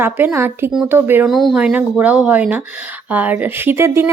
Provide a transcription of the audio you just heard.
চাপে না ঠিক মতো বেরোনোও হয় না, ঘোরাও হয় না। আর শীতের দিনে।